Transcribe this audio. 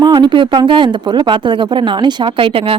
அனுப்பி வைப்பாங்க. இந்த பொருளை பார்த்ததுக்கப்புறம் நானே ஷாக் ஆயிட்டேங்க.